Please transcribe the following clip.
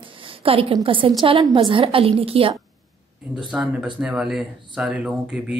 कार्यक्रम का संचालन मजहर अली ने किया। हिंदुस्तान में बसने वाले सारे लोगों के बीच।